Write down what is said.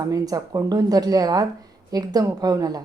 स्वामींचा कोंडून धरलेला राग एकदम उफाळून आला.